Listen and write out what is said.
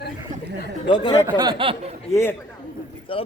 डोक्यावर हात ठेवला. एक.